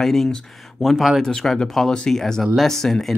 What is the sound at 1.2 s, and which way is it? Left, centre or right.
Speech, centre.